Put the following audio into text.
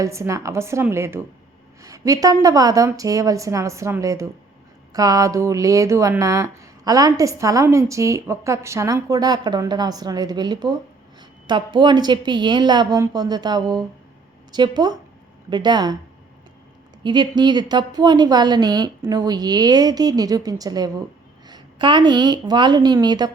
అవసరం లేదు, వితండవాదం చేయవలసిన అవసరం లేదు. కాదు లేదు అన్న అలాంటి స్థలం నుంచి ఒక్క క్షణం కూడా అక్కడ ఉండనవసరం లేదు. వెళ్ళిపో. తప్పు అని చెప్పి ఏం లాభం పొందుతావు చెప్పు బిడ్డ. ఇది నీది తప్పు అని వాళ్ళని నువ్వు ఏది నిరూపించలేవు. కానీ వాళ్ళు నీ మీద